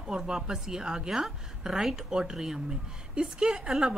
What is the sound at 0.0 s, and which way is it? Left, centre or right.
Speech, centre.